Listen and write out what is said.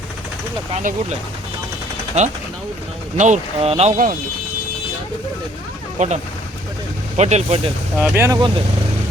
कुठला कांदा कुठला आहे? हां, नऊर. नाव काय म्हटलं? पटन पटेल. पटेल. बियाणं कोणतं?